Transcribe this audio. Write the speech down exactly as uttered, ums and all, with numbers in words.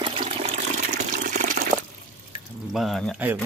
Banyak airnya.